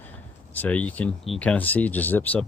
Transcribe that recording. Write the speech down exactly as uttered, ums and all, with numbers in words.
So you can you can kind of see it just zips up.